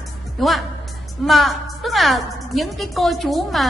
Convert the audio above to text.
đúng không ạ? Mà tức là những cái cô chú mà.